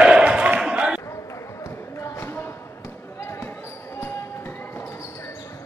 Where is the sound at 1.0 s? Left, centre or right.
Left.